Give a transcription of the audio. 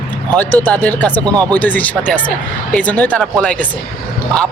হয়তো তাদের কাছে কোনো অবৈধ জিনিসপাতি আছে, এই জন্যই তারা পলায় গেছে।